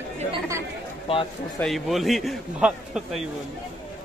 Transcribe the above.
बात तो सही बोली, बात तो सही बोली।